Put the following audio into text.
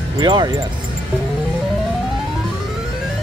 We are, yes.